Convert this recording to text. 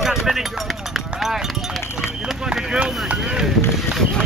Cut, Benny. All right. You look like a girl, mate.